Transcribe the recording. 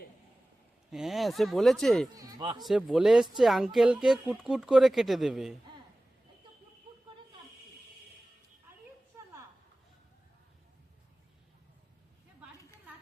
হ্যাঁ, সে বলেছে, সে বলে এসছে আঙ্কেলকে কুটকুট করে কেটে দেবে।